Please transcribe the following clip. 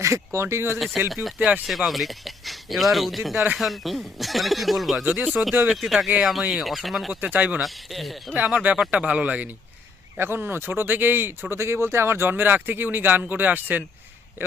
Continuously selfie উঠতে আসছে public. এবার উদিত নারায়ণ মানে কি বলবো আর, যদিও শ্রদ্ধেয় ব্যক্তি, তাকে আমি অসম্মান করতে চাইবো না, তবে আমার ব্যাপারটা ভালো লাগেনি। এখন ছোট থেকেই বলতে আমার জন্মের আগ থেকেই উনি গান করে আসছেন।